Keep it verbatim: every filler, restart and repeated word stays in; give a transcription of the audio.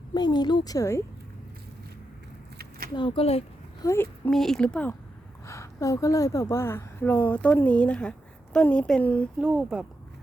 ไม่มีลูกเฉย เราก็เลย เฮ้ย มีอีกหรือเปล่า เราก็เลยแบบว่ารอต้นนี้นะคะ ต้นนี้เป็นลูกแบบ